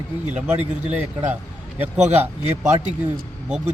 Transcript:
ఈ లంబాడి గిరిజనులే ఎక్కడ ఎక్కువగా ఏ పార్టీకి మొగ్గు.